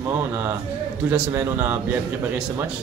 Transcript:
Toute la semaine, on a bien préparé ce match.